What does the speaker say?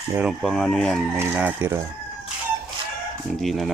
Meron pang ano yan, may natira. Hindi na.